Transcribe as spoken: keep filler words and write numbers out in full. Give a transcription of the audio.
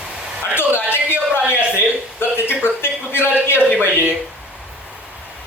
आणि तो राजकीय प्राणी असेल तर त्याची प्रत्येक कृती राजकीय असली पाहिजे.